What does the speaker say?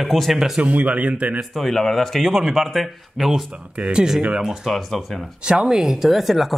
iQOO siempre ha sido muy valiente en esto y la verdad es que yo por mi parte me gusta que veamos todas estas opciones. Xiaomi, te voy a decir las cosas.